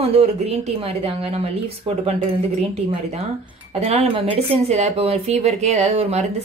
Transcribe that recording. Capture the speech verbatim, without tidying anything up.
வந்து ஒரு green tea மாதிரி தாங்க. நம்ம லீவ்ஸ் போட்டு பண்ணுறது வந்து க்ரீன் டீ மாதிரி தான். அதனால் நம்ம மெடிசன்ஸ் ஏதாவது இப்போ ஒரு ஃபீவருக்கே ஏதாவது ஒரு மருந்து.